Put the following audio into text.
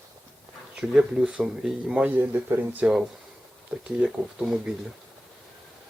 Що є плюсом, і має диференціал, такий як в автомобілі.